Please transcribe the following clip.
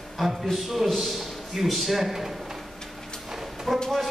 Há pessoas que o cercam. Propósito.